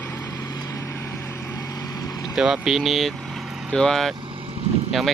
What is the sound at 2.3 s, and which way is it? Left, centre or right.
Speech, centre.